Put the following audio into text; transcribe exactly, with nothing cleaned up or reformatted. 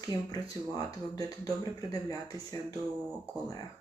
З ким працювати, ви будете добре придивлятися до колег.